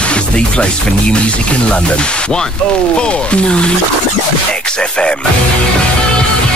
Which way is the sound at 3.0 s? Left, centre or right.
Left.